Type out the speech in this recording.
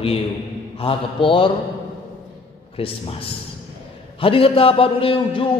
Briew ha ka por Christmas. Hadien kata pat une u juh.